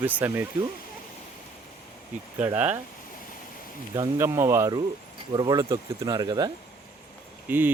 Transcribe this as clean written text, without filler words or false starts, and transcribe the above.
చూపిస్తా మీకు. ఇక్కడ గంగమ్మ వారు ఉరవలు తొక్కుతున్నారు కదా. ఈ